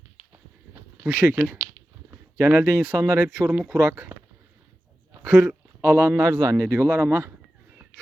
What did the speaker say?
Bu şekil. Genelde insanlar hep Çorum'u kurak, kır alanlar zannediyorlar ama